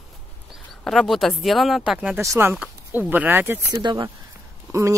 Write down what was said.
Работа сделана. Так, надо шланг убрать отсюда. Мне.